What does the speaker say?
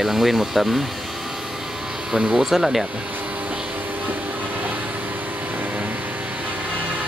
Là nguyên một tấm vân gỗ rất là đẹp.